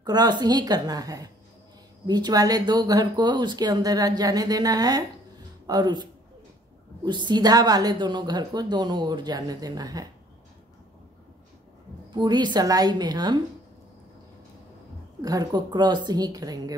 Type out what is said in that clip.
Cross ही करना है। बीच वाले दो घर को उसके अंदर जाने देना है और उस सीधा वाले दोनों घर को दोनों ओर जाने देना है। पूरी सिलाई में हम घर को क्रॉस ही करेंगे।